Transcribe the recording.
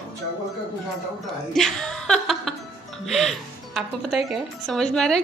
चावल का कुछ आटा उटा है। आपको पता है क्या है? समझ में आ रहा है?